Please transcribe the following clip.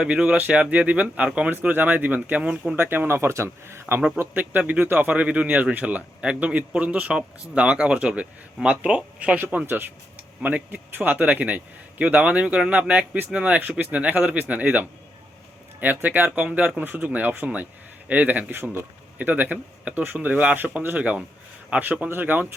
ভিডিওগুলো শেয়ার দিয়ে দিবেন আর কমেন্টস করে জানাই দিবেন কেমন কোনটা কেমন অফার চান। আমরা প্রত্যেকটা ভিডিওতে অফারের ভিডিও নিয়ে আসবো ইনশাল্লাহ। একদম ঈদ পর্যন্ত সব কিছু ধামাকা অফার চলবে। মাত্র 650, মানে কিচ্ছু হাতে রাখি নাই। কেউ দামাদামি করেন না, আপনি এক পিস নেন আর 100 পিস নেন, 1000 পিস নেন, এই দাম। এর থেকে আর কম দেওয়ার কোনো সুযোগ নাই, অপশন নাই। এই দেখেন কি সুন্দর, এটা দেখেন এত সুন্দর। এগুলো 850-এর গাউন, 850-এর গাউন।